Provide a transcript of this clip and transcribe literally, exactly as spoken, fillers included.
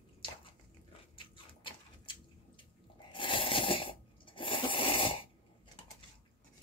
(no speech)